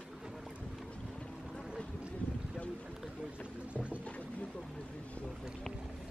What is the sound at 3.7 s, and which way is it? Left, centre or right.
Boat, right.